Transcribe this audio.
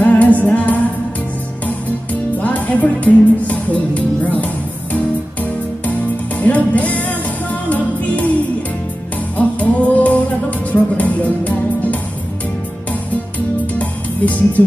Eyes, why everything's going wrong. You know there's gonna be a whole lot of trouble in your life. Listen to